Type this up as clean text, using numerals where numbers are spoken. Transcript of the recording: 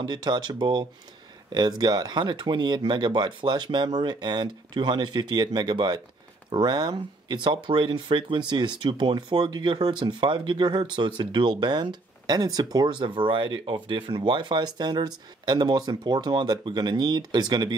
Undetachable. It's got 128 megabyte flash memory and 258 megabyte RAM. Its operating frequency is 2.4 gigahertz and 5 gigahertz, so it's a dual band. And it supports a variety of different Wi-Fi standards. And the most important one that we're gonna need is gonna be